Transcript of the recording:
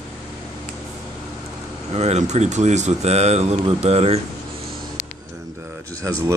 Alright, I'm pretty pleased with that. A little bit better. And it just has a little